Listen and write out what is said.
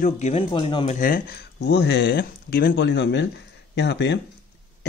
जो given polynomial है वो है गिवन पॉलिनॉमियल यहाँ पे।